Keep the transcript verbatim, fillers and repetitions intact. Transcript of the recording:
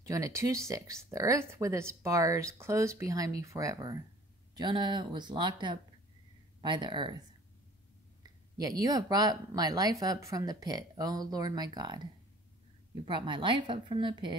Jonah two six, the earth with its bars closed behind me forever. Jonah was locked up by the earth. Yet you have brought my life up from the pit, O Lord my God. You brought my life up from the pit.